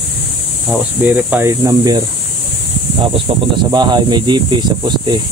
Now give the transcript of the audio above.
Tapos verify number. Tapos papunta sa bahay, may DP sa poste.